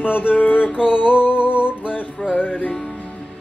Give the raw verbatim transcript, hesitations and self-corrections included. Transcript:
Mother called last Friday.